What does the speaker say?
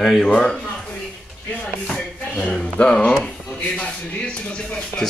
There you are. And now, this